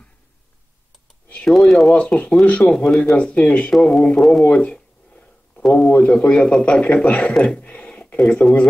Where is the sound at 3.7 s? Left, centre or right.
Centre.